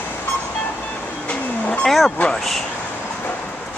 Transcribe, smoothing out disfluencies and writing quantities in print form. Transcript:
Airbrush.